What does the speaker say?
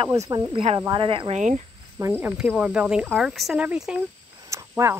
That was when we had a lot of that rain, when people were building arks and everything. Well,